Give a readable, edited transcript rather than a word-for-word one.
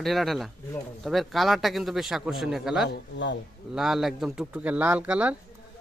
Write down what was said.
ঢেলা ঢেলা। তবে কালারটা কিন্তু বেশ আকর্ষণীয় কালার, লাল লাল, একদম টুকটুকে লাল কালার।